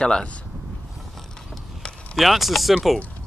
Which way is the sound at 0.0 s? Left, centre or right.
Centre.